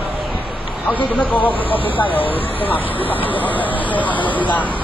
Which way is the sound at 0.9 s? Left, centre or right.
Left.